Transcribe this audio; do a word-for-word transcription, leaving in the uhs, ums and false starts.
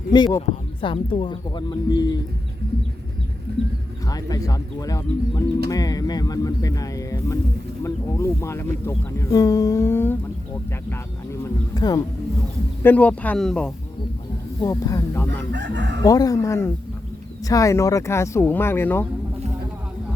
มีวัวสามตัว แต่ก่อนมันมี ขายไปสามตัวแล้วมันแม่แม่มันมันเป็นไงมันมันออกลูกมาแล้วมันตกอันนี้ อืม มันออกจากดากอันนี้มัน ครับ เป็นวัวพันธุ์บ่ วัวพันธุ์ รามัน อ๋อรามัน ใช่เนาะราคาสูงมากเลยเนาะ